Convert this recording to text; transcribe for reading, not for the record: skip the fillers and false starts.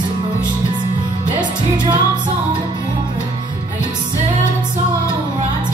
Emotions. There's teardrops on the paper. Now you said it's all right.